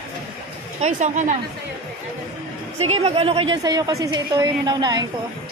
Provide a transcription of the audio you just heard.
Oy, saan ka na? Sige, mag-ano kayo dyan sa'yo kasi si ito yung munaunahin ko.